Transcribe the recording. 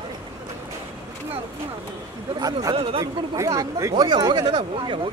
हो गया, हो गया दादा, हो गया, हो।